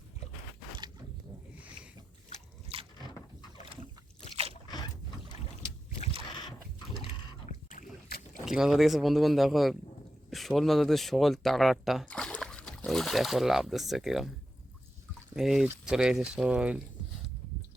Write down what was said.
কি মাছ বাঁধে গেছে বন্ধুগণ দেখো, শোল মাছ বাঁধে, শোল তাগড়াটা। ওই দেখো লাভ দিচ্ছে কিরম, এই চলে গেছে শোল।